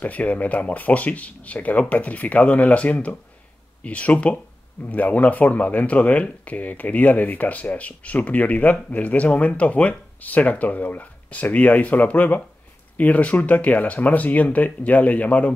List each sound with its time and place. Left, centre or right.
0.0 s speech: left